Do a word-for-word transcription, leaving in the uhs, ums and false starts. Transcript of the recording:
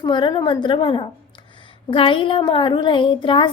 स्मरण मंत्र म्हणा. गायीला मारू नये, त्रास.